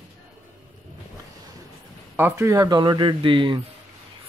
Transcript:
After you have downloaded the